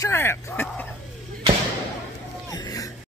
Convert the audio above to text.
Trap.